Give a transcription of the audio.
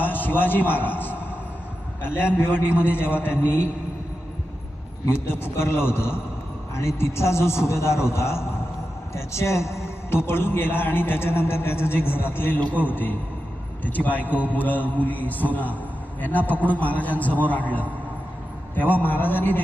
शिवाजी महाराज कल्याण भिवंडीमध्ये जेव्हा त्यांनी युद्ध पुकारलं होतं आणि तिथला जो सुभेदार होता तो पळून गेला आणि त्याच्यानंतर त्याचे जे घरातले लोक होते, त्याची बायको, मुलं, मुली, सुना यांना पकडून महाराजांसमोर आणलं. तेव्हा महाराजांनी.